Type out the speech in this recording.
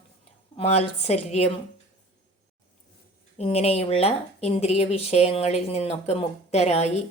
മാത്സര്യം ഇങ്ങനെയുള്ള ഇന്ദ്രിയ വിഷയങ്ങളിൽ നിന്നൊക്കെ മുക്തരായി.